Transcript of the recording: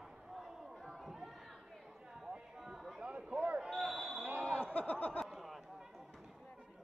Go down the court.